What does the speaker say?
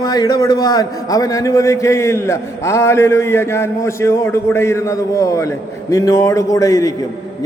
ഇടപെടുവാൻ അവൻ അനുവദിക്കയില്ല. ഹല്ലേലൂയ. ഞാൻ മോശയോടുകൂടെ ഇരുന്നത് പോലെ നിന്നോട് കൂടെ ഇരിക്കും.